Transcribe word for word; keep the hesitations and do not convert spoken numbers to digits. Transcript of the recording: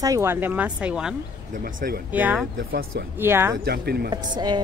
Masai one, the Masai one. The Masai one. Yeah. The, the first one. Yeah. The jumping Masai. But, uh,